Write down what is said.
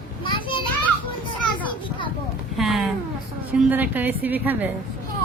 মাছের একটা সুন্দর রেসিপি খাবো। হ্যাঁ, সুন্দর একটা রেসিপি খাবে।